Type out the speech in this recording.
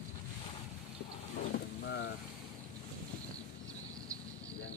Ma.